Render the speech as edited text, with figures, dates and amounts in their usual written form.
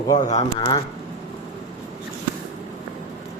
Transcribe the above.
พ่อถามหา